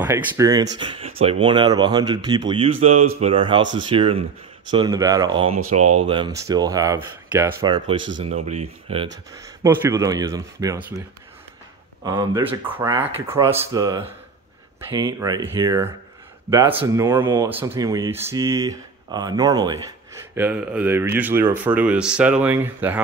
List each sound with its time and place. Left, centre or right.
0.0 s speech: centre
9.6 s speech: centre
12.0 s speech: centre